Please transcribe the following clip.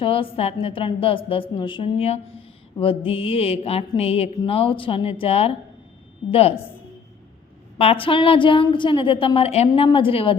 6, 7 ને 3 10, 10નો 0 વધી 1, 8 ને 1 9, 6 ને 4 10. પાછળના જે અંક છે ને તે તમારે એમનામ જ રહેવા.